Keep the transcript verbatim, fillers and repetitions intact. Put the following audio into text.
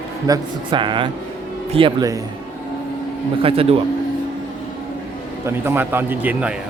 นักศึกษาเพียบเลย ไม่ค่อยสะดวก ตอนนี้ต้องมาตอนเย็นๆหน่อยอะ